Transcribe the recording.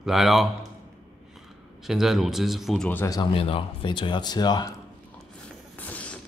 来咯，现在卤汁是附着在上面的哦，肥嘴要吃啊。